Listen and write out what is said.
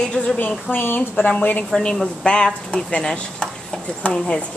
Cages are being cleaned, but I'm waiting for Nemo's bath to be finished to clean his.